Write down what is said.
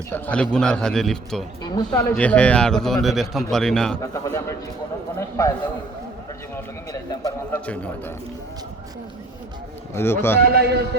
খালি গুনার কাজে লিপ্ত, একে আর জনরে দেখতাম পারি না। তাহলে আমরা জীবনের অনেক ফায়দা হইব, আমরা জীবনের লগে মিলাইতাম পারবো আমরা। ওই দেখউক্কা।